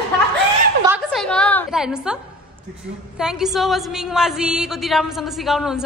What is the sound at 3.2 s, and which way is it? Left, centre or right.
A woman's voice, centre.